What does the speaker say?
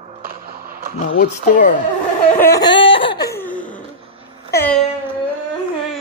Now, what store?